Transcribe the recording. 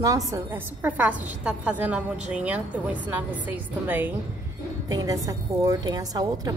Nossa, é super fácil de estar fazendo a mudinha. Eu vou ensinar vocês também. Tem dessa cor, tem essa outra.